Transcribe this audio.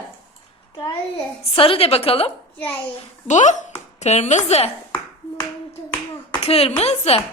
Sarı. Sarı de bakalım. Sarı. Bu kırmızı. Kırmızı.